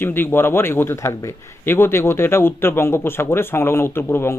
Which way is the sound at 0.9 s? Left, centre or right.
Left.